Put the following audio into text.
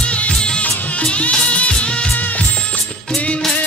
इन्हें।